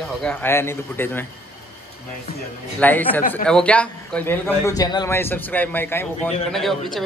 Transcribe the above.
हो गया, आया नहीं तो फुटेज में। लाइक सब्सक्राइब वो क्या कोई welcome to channel my subscribe my कहीं वो कौन करना क्या पीछे।